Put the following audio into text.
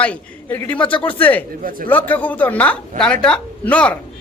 ভাই এর কি ডিম বাচ্চা করছে? লক্ষা কবুতর না, ডানেরটা নর।